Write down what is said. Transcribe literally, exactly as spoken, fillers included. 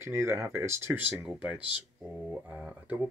You can either have it as two single beds or uh, a double.